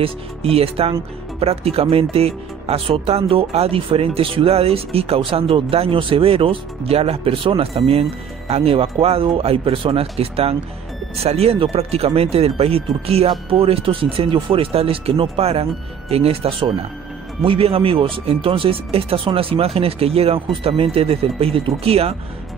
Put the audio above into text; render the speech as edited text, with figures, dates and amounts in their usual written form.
Y están prácticamente azotando a diferentes ciudades y causando daños severos. Ya las personas también han evacuado, hay personas que están saliendo prácticamente del país de Turquía por estos incendios forestales que no paran en esta zona. Muy bien amigos, entonces estas son las imágenes que llegan justamente desde el país de Turquía.